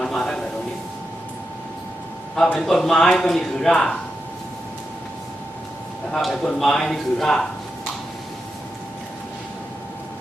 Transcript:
มันมาตั้งแต่ตรงนี้ ถ้าเป็นต้นไม้ก็นี่คือราก แต่ถ้าเป็นต้นไม้นี่คือราก